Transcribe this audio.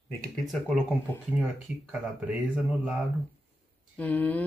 Make Pizza colocou um pouquinho aqui calabresa no lado.